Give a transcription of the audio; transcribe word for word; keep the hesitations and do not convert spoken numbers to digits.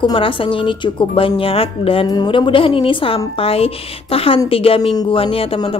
Aku merasanya ini cukup banyak dan mudah-mudahan ini sampai tahan tiga mingguan ya teman-teman.